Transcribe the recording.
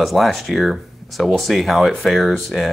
Last year. So we'll see how it fares.